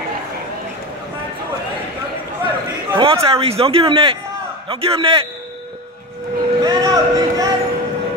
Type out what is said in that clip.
Come on, Tyrese. Don't give him that. Don't give him that. Man up, DJ.